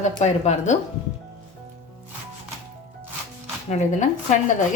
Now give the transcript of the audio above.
ದಪ್ಪ ಇರಬಾರ್ದು ನೋಡಿ. ಇದನ್ನು ಸಣ್ಣದಾಗಿ.